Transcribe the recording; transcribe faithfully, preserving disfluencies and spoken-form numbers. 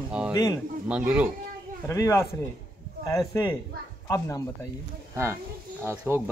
और दिन मंगरू। रविवार से ऐसे अब नाम बताइए। हाँ, अशोक।